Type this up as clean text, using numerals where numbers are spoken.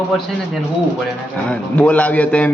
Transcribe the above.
પડશે ને તેને હોવું પડે. હા, બોલાવીએ તો એમ.